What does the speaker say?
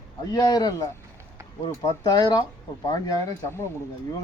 5000 இல்லை, ஒரு 10,000 ஒரு 15,000 சம்பளம் கொடுங்க. இவங்க.